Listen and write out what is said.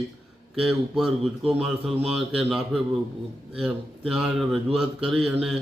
કે ઉપર ગુજકો માર્શલમાં કે નાફે ત્યાં આગળ રજૂઆત કરી અને.